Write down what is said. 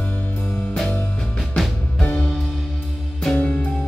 (no speech)